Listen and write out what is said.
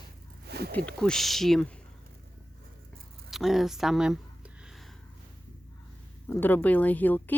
Під кущі саме дробила гілки.